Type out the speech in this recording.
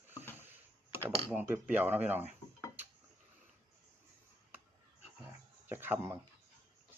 กับบักม่วงเปรี้ยวๆ เนาะพี่น้อง จะคำมึง